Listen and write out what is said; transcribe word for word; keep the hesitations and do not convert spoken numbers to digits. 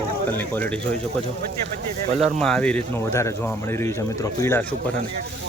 વકલની quality જોઈ શકો છો. કલરમાં આવી રીતનું વધારે જોવા મળી રહ્યું છે મિત્રો, પીળા સુપર અને.